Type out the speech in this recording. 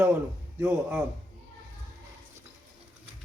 બનાવવાનું. જો આમ.